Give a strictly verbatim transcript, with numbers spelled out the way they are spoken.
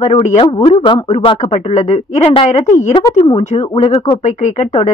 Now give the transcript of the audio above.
அவருடைய உருவம் உருவாக்கப்பட்டுள்ளது. இரண்டாயிரத்தி இருபத்தி மூன்று உலகக்கோப்பை கிரிக்கெட் தொடர்.